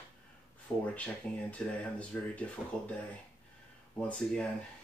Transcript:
for checking in today on this very difficult day. Once again,